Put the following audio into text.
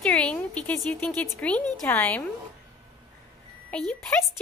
Pestering because you think it's greenie time? Are you pestering?